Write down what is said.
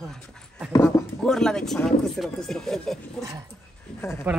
गोर लगै छी। खुश रहो खुश रहो।